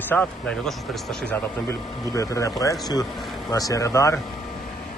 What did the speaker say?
Навіть не то, що 360, автомобіль будує 3D-проекцію, у нас є радар.